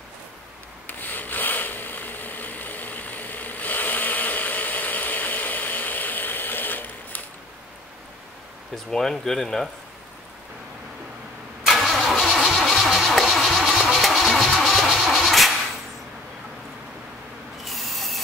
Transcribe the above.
Is one good enough?